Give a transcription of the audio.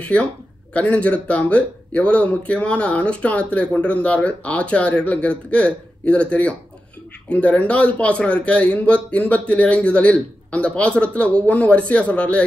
விஷயம் கண்ணினஞ்சிறுத்தாம்பு எவ்வளவு முக்கியமான அனுஷ்டானத்திலே கொண்டிருந்தார்கள் ஆச்சாரியர்கள்ங்கிறதுக்கு இதில் தெரியும். இந்த ரெண்டாவது பாசுரம் இருக்க இன்பத்தில் இறைஞ்சுதலில், அந்த பாசுரத்தில் ஒவ்வொன்றும் வரிசையாக சொல்கிறார் இல்லையா?